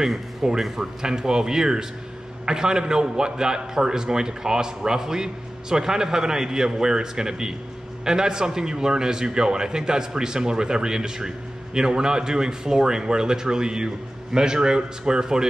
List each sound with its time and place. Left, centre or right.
0.0 s a man's voice: centre
1.0 s a man's voice: right